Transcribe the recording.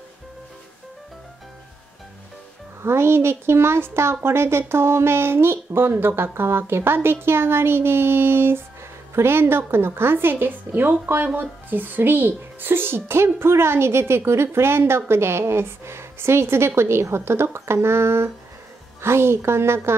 はい、できました。これで透明にボンドが乾けば出来上がりです。プレーンドッグの完成です。妖怪ウォッチ3寿司天ぷらに出てくるプレーンドッグです。スイーツデコでいうホットドッグかな。はい、こんな感